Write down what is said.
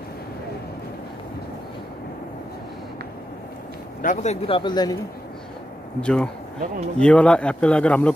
डाको तो एक दुईटा एप्पल देने जो ये वाला एप्पल अगर हम लोग।